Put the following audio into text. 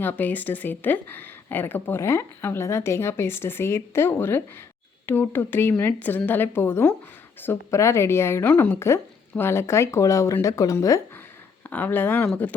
Paste சேர்த்து இறக்க போகிறேன். அவ்வளோதான். தேங்காய் பேஸ்ட்டு சேர்த்து ஒரு 2 to 3 minutes இருந்தாலே போதும், சூப்பராக ரெடி ஆகிடும் நமக்கு வாழைக்காய் கோலா உருண்டை குழம்பு. அவ்வளோதான் நமக்கு.